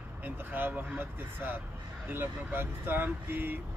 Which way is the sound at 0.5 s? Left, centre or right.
Right.